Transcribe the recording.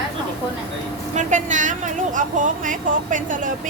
สองคนอ่ะ มันเป็นน้ำอ่ะลูกเอาโค้กไหมโค้กเป็น Slurpee.